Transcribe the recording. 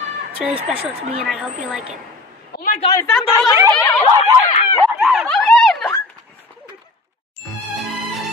It's really special to me, and I hope you like it. Oh my god, is that Logan?